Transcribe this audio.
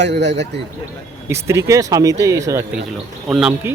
রাখতে গেছিল। স্ত্রীকে স্বামীতে এসে রাখতে গেছিলো। ওর নাম কি?